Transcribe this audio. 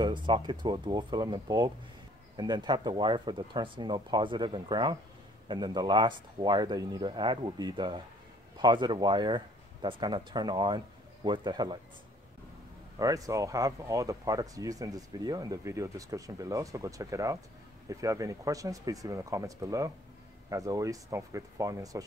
The socket to a dual filament bulb, and then tap the wire for the turn signal positive and ground. And then the last wire that you need to add will be the positive wire that's gonna turn on with the headlights. Alright, so I'll have all the products used in this video in the video description below, so go check it out. If you have any questions, please leave in the comments below. As always, don't forget to follow me on social